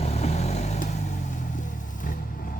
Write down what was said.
(no speech)